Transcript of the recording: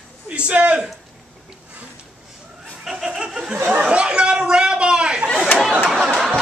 He said, "Why not a rabbi?"